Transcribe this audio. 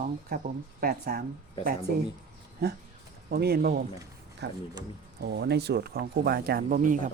ครับผม 83 84 บ่มี ฮะบ่มีเห็นบ่ผม แม่น ครับ อันนี้บ่มี โอ้ในสูตรของครูบาอาจารย์บ่มีครับ